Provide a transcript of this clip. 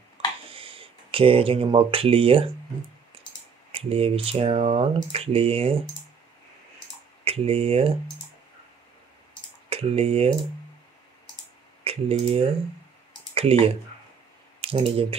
OK អញ្ចឹងខ្ញុំមក clear វាចោល clear clear clear clear clear ហើយនេះយើង។